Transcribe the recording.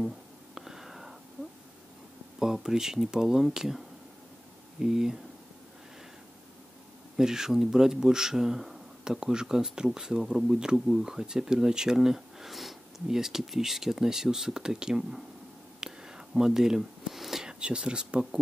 По причине поломки и решил не брать больше такой же конструкции, попробовать другую, хотя первоначально я скептически относился к таким моделям. Сейчас распакую.